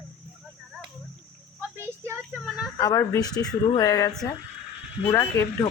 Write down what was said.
আবার বৃষ্টি শুরু হয়ে গেছে। বুড়া কেভ।